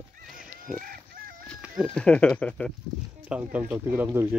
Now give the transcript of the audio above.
Tham, tham, tham, tu lam tu.